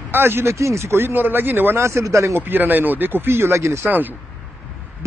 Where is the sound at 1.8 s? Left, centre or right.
Right.